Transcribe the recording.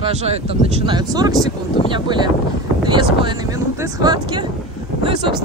Рожают там начинают 40 секунд. У меня были 2,5 минуты схватки. Ну и, собственно,